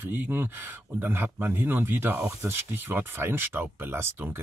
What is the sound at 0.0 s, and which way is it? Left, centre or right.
Speech, right.